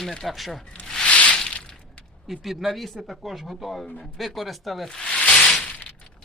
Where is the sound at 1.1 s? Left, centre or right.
Left.